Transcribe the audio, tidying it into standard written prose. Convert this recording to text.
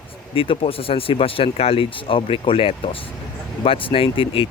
Dito po sa San Sebastian College of Recoletos, batch 1980.